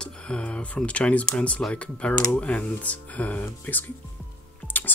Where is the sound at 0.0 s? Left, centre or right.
Centre.